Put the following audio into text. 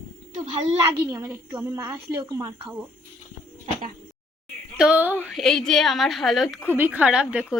তো ভালো লাগেনি আমার একটু, আমি মা আসলে ওকে মার খাবো। টাটা। তো এই যে আমার হালত খুবই খারাপ, দেখো।